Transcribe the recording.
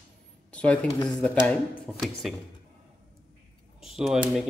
So I think this is the time for fixing. So I'm making